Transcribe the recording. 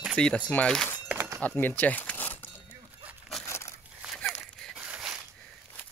ស៊ីតែស្មៅអត់មានចេះ។